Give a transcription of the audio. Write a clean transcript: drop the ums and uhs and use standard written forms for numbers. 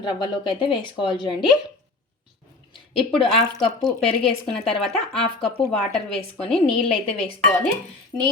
రవ్వలోకి అయితే వేసుకోవాలి చూడండి. ఇప్పుడు హాఫ్ కప్పు పెరుగు వేసుకున్న తర్వాత half cup water వేసుకొని నీళ్ళు అయితే వేసుకోవాలి.